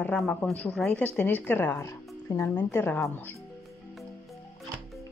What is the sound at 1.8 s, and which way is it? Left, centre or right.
Speech, left.